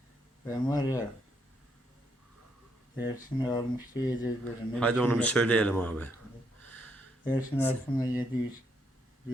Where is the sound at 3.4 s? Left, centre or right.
Centre.